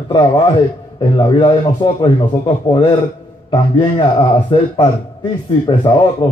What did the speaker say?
Trabaje en la vida de nosotros y nosotros poder también a ser partícipes a otros.